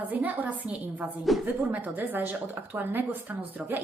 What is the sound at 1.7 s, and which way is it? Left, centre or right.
A woman's voice, right.